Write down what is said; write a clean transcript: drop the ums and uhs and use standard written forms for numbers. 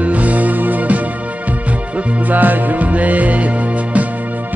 Toute la journée.